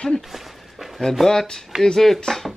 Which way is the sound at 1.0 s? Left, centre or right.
Centre.